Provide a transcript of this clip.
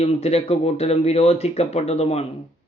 തിരക്കുകൂട്ടലും വിരോധിക്കപ്പെട്ടതുമാണ്.